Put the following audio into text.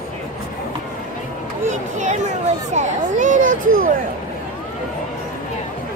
The camera was set a little too early.